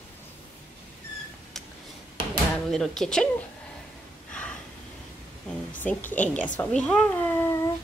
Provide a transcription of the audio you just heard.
We got a little kitchen and sink, and guess what we have?